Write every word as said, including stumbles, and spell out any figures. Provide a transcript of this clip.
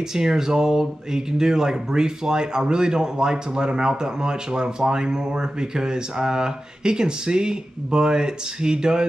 eighteen years old. He can do like a brief flight. I really don't like to let him out that much or let him fly anymore because uh, he can see, but he does.